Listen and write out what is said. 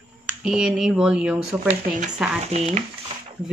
I-enable yung super thanks sa ating